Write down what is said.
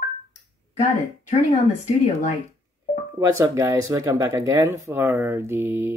Got it. Turning on the studio light. What's up guys? Welcome back again for the